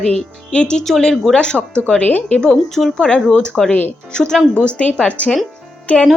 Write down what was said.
এটি চুলের গোড়া শক্ত করে এবং চুল পড়া রোধ করে। সুতরাং বুঝতেই পারছেন কেন।